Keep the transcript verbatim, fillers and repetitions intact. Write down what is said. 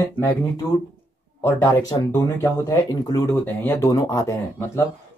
Magnitude और direction दोनों क्या होता है, इंक्लूड होते हैं या दोनों आते हैं। मतलब।